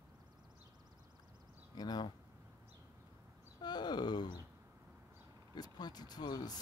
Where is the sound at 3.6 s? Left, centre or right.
Left.